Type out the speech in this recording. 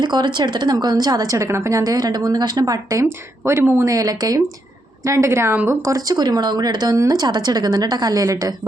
കുറച്ചെടുത്തിട്ട് നമുക്കൊന്ന് ചതച്ചെടുക്കണം. അപ്പോൾ ഞാൻ 2-3 കഷ്ണം പട്ടയും ഒരു 3 ഏലക്കയും 2 ഗ്രാമ്പും കുറച്ച് കുരുമുളകും കൂടി എടുത്ത് ഒന്ന് ചതച്ചെടുക്കുന്നുണ്ട് കേട്ടോ കല്ലിലിട്ട്.